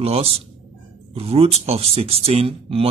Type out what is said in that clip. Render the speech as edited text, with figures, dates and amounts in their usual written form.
Plus root of 16.